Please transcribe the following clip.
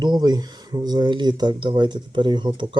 Чудовий. Взагалі, так, давайте тепер його покажемо.